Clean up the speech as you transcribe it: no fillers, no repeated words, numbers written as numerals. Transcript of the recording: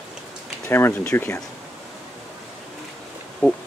Tamarins and toucans. Oh.